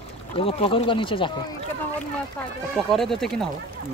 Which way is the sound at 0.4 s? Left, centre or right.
Centre.